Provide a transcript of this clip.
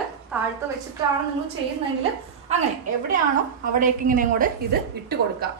താഴ്ത്ത് വെച്ചിട്ടാണ് നിങ്ങൾ ചെയ്യുന്നതെങ്കിൽ അങ്ങനെ എവിടെയാണോ അവിടേക്ക് ഇങ്ങനെ അങ്ങോട്ട് ഇത് ഇട്ട് കൊടുക്കുക.